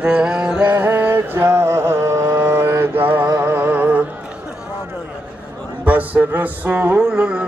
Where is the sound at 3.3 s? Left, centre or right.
Right.